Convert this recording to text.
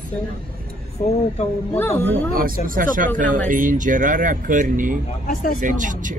Fă ca urmat. Nu, A spus așa că ingerarea cărnii, Asta deci.